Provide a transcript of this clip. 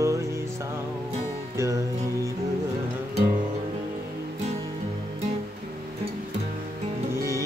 Sao trời đưa lối.